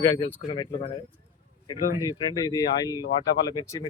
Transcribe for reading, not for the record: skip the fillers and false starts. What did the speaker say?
తెలుసుకుందాం ఎట్లుంది అనేది. ఎట్లుంది ఫ్రెండ్ ఇది ఆయిల్ వాడటం వల్ల మిర్చి?